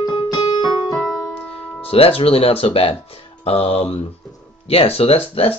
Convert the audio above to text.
So that's really not so bad. Yeah, so that's